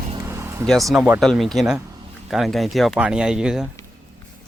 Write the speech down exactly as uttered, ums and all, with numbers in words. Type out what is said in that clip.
ગેસનો બોટલ મૂકીને, કારણ કે અહીંથી હવે પાણી આવી ગયું છે.